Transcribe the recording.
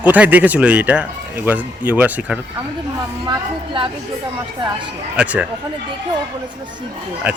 কোথায় দেখেছিল এটা যোগা শেখার? আমাদের মাঠে ক্লাবে যোগা মাস্টার আসে। আচ্ছা। ওখানে দেখে ও বলেছিল শিখবে। আচ্ছা।